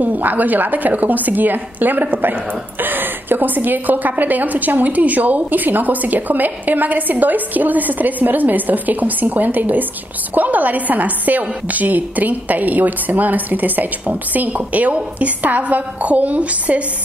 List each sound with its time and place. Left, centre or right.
0.0 s a woman's voice: right